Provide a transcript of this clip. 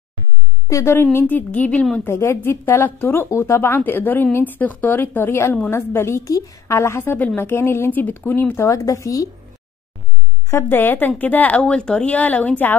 تقدري ان انت تجيبي المنتجات دي بثلاث طرق، وطبعا تقدري ان انت تختاري الطريقة المناسبة ليكي على حسب المكان اللي انت بتكوني متواجدة فيه. فبداية كده أول طريقة، لو انت عاوزة.